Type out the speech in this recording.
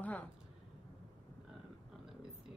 Huh? Let me see.